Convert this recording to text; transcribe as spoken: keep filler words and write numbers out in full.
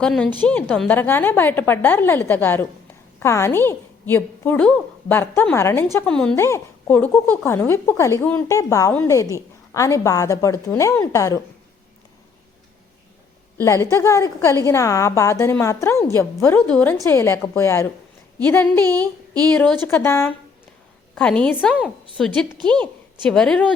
నుంచి తొందరగానే బయటపడ్డారు లలిత గారు. కానీ ఎప్పుడూ భర్త మరణించకముందే కొడుకుకు కనువిప్పు కలిగి ఉంటే బాగుండేది అని బాధపడుతూనే ఉంటారు. లలిత గారికి కలిగిన ఆ బాధని మాత్రం ఎవ్వరూ దూరం చేయలేకపోయారు. ఇదండి ఈరోజు కదా. కనీసం సుజిత్కి చివరి రోజు.